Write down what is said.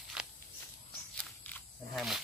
Anh hai một.